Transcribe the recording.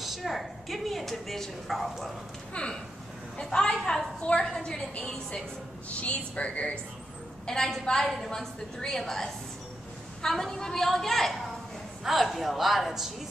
Sure. Give me a division problem. If I have 486 cheeseburgers and I divide it amongst the three of us, how many would we all get? That would be a lot of cheese.